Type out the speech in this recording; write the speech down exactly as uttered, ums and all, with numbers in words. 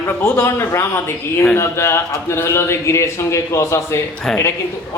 আমরা বহু ধরনের ব্রাহ্মা দেখি, হ্যাঁ। আপনার হলো যে গিরের সঙ্গে ক্রস আছে, হ্যাঁ। এটা কিন্তু।